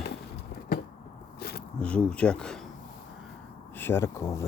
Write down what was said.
Żółciak siarkowy.